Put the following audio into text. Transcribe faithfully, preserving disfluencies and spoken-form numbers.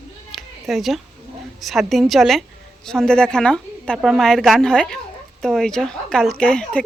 তো এই যে সাত দিন চলে সন্ধে দেখানো, তারপর মায়ের গান হয়। তো এই যে কালকে থেকে।